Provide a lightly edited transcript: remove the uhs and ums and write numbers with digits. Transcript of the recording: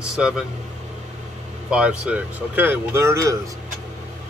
756. Okay, well there it is.